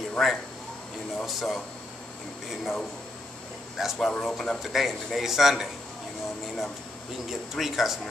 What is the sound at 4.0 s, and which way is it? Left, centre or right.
Speech, centre.